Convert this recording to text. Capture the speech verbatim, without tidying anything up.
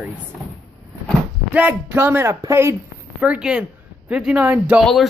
Dadgummit, I paid freaking fifty-nine dollars.